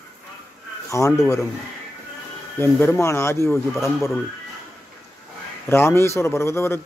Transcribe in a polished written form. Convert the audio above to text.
ஆண்டு வரும் என் பெருமான் ஆதியோகி பரம்பொருள் ராமேஸ்வர பர்வதவர.